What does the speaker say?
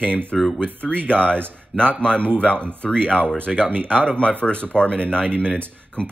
Came through with three guys, knocked my move out in 3 hours. They got me out of my first apartment in 90 minutes.